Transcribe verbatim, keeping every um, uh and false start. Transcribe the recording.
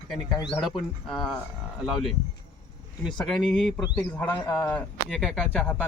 ठिकाणी काही झाडं पण अ, लावले. तुम्ही सगळ्यांनीही प्रत्येक झाडा अ, एका एकाच्या हाताने.